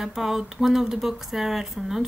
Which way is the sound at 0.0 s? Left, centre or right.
Centre.